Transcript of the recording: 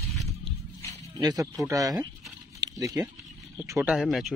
ये सब फ्रूट आया है, देखिए तो छोटा है, मैच्योर।